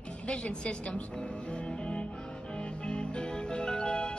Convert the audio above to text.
Vision systems.